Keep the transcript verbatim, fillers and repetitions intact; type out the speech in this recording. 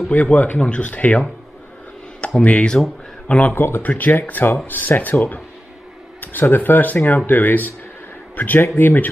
We're working on just here on the easel, and I've got the projector set up. So the first thing I'll do is project the image.